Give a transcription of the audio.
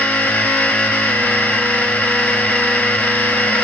(no speech)